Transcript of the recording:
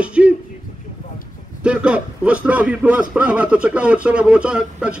Tylko w Ostrowi była sprawa, to czekało, trzeba było czekać.